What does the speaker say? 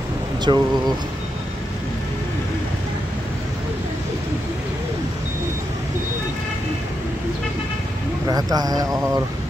जो रहता है और।